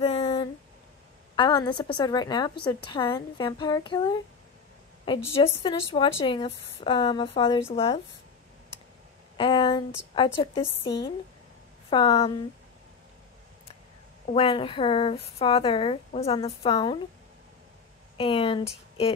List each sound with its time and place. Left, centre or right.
0.0 s a sound: left
1.3 s a woman's voice: centre
9.4 s speech: centre
11.9 s speech: left
14.3 s speech: centre
18.1 s speech: centre